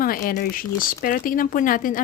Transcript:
Mga energies. Pero tignan po natin.